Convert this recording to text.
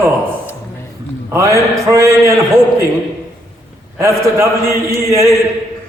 Off. I am praying and hoping after WEA.